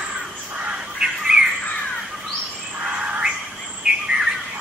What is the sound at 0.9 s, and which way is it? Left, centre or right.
Bird, centre.